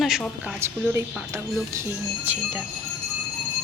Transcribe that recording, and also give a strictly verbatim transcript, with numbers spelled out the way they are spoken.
না সব গাছগুলোর এই পাতাগুলো খেয়ে নিচ্ছে, এই দেখো।